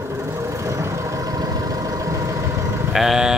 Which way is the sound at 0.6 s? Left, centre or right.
Right.